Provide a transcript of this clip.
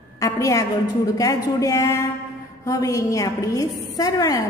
આપણે આગળ જોડકા જોડ્યા, હવે અહીંયા આપણે સરવાળા.